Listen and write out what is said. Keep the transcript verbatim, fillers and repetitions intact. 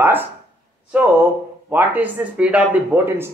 Hours. So what is the speed of the boat in